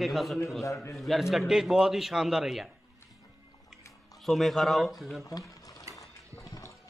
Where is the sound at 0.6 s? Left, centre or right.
Left.